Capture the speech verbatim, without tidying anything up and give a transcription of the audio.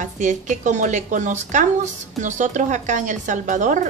Así es que como le conozcamos nosotros acá en El Salvador,